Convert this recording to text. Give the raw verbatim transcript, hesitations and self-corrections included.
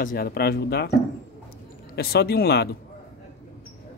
Rapaziada, para ajudar. É só de um lado.